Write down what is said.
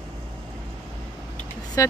So.